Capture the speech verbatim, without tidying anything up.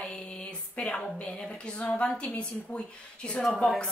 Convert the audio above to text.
E speriamo bene, perché ci sono tanti mesi in cui ci sono box.